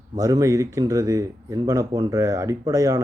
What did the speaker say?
மறுமை இருக்கின்றது என்பன போன்ற அடிப்படையான.